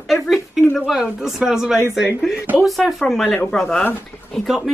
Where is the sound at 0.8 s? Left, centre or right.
Centre.